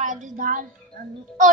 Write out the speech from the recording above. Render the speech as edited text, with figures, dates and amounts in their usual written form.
I just died. Oh.